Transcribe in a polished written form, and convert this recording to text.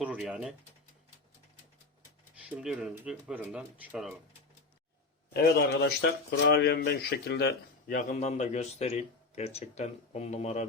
Kurur yani. Şimdi ürünümüzü fırından çıkaralım. Evet arkadaşlar, kurabiyemi ben şu şekilde yakından da göstereyim. Gerçekten 10 numara.